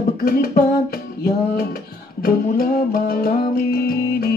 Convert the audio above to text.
Berkelipan yang bermula malam ini.